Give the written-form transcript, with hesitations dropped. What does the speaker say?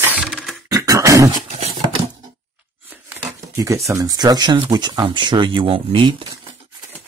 You get some instructions, which I'm sure you won't need.